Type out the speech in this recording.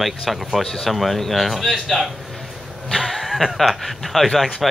Make sacrifices somewhere, you know. No, thanks, mate.